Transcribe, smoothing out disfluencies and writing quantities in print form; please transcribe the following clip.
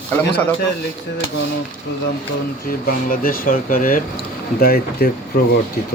তাহলে মুসা দাও তো। লিখছে যে গণপ্রজাতন্ত্রী বাংলাদেশ সরকারের দায়িত্বে প্রবর্তিত।